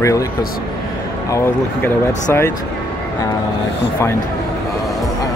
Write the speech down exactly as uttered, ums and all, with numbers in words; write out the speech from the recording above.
Really, because I was looking at a website, uh, I couldn't find. Uh,